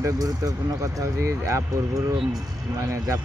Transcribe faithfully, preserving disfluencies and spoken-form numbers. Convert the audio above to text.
ଗୋଟେ ଗୁରୁତ୍ୱପୂର୍ଣ୍ଣ କଥା ହେଉଛି, ୟା ପୂର୍ବରୁ ମାନେ।